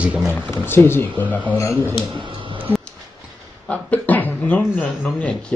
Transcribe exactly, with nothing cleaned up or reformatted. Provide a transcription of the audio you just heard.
Fisicamente. Sì, sì, quella paura lì, sì. Ah, non, non mi è chiaro.